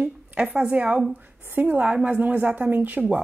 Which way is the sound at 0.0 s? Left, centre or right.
Right.